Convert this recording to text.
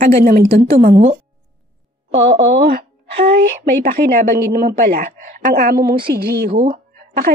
Agad naman itong tumango. Oo, hay, may pakinabang din naman pala ang amo mong si Jiho.